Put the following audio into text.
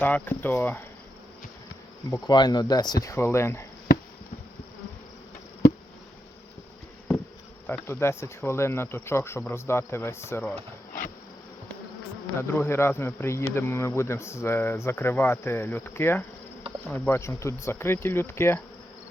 Так то буквально 10 хвилин. Так то 10 хвилин на точок, щоб роздати весь сирок. На другий раз ми приїдемо, ми будемо закривати льотки. Ми бачимо, тут закриті льотки.